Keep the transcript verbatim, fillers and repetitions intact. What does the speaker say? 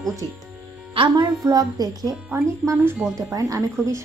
উচিত। আমার ভ্লগ দেখে অনেক মানুষ বলতে পারেন আমি খুবই।